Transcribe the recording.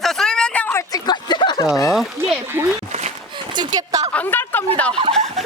저 수면 양말 찍고 있어요. 자, 예, 보이. 죽겠다. 안 갈 겁니다.